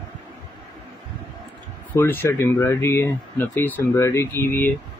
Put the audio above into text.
Full shirt embroidery है, नफीस embroidery की हुई है।